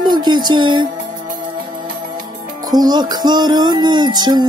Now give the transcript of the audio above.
Bu gece kulaklarını.